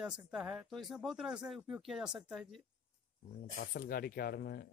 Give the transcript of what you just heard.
जा सकता है। तो इसमें बहुत तरह से उपयोग किया जा सकता है जी। पार्सल गाड़ी के आड़ में।